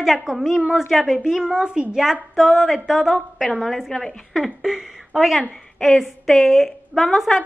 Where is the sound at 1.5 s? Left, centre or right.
Centre.